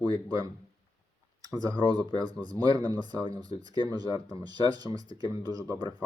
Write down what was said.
Якби загрозу, пов'язану з мирним населенням, з людськими жертвами, ще з чимось таким не дуже добре.